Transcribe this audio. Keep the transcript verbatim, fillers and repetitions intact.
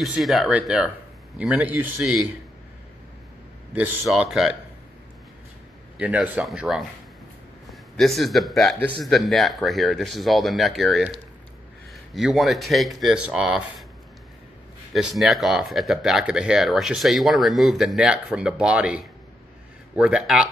You see that right there. The minute you see this saw cut, you know something's wrong. This is the back, this is the neck right here. This is all the neck area. You want to take this off, this neck off at the back of the head, or I should say you want to remove the neck from the body where the